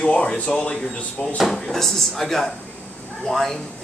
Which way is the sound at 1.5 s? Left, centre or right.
Centre.